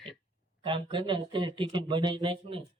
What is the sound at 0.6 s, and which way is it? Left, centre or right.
Speech, right.